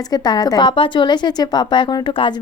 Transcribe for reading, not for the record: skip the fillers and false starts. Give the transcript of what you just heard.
আজকে তাড়াতাড়ি। পাপা চলে এসেছে, পাপা এখন একটু কাজ।